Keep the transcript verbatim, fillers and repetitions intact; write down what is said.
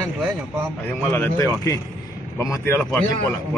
Hay un mal aleteo aquí. Vamos a tirarlos por aquí, por la, por